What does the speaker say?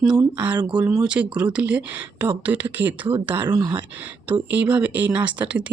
নুন আর গোলমরিচের গুঁড়ো দিলে টক দইটা খেতেও দারুণ হয়। তো এইভাবে এই নাস্তাটি।